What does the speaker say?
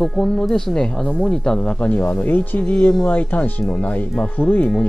ソコンのですね、モニターの中にはHDMI 端子のない、古いモニ